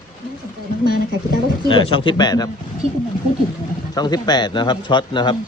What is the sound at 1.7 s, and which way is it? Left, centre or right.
Speech, left.